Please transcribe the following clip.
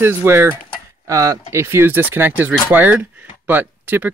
This is where a fuse disconnect is required, but typically